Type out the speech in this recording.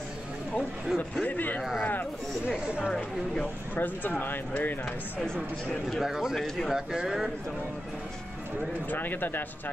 Oh, the pivot grab. Sick. All right, here we go. Presence of mind, very nice. Gets back on stage, back air. Trying to get that dash attack.